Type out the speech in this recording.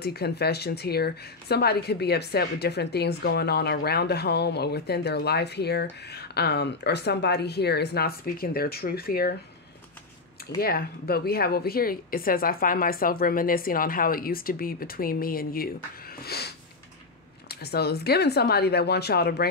Confessions here. Somebody could be upset with different things going on around the home or within their life here. Or somebody here is not speaking their truth here. Yeah, but we have over here, it says, I find myself reminiscing on how it used to be between me and you. So it's giving somebody that wants y'all to bring